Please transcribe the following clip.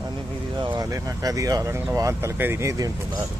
అని ఇది కావాలి, నాకు అది కావాలని కూడా వాళ్ళ తలకాయ తిని తింటున్నారు.